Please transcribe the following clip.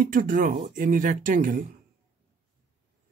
Need to draw any rectangle.